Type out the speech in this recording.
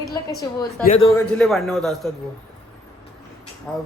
बघितलं कसे बोलतात. या दोघांचे लय भांडणं होत असतात भाऊ.